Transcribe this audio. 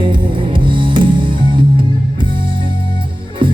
(no speech)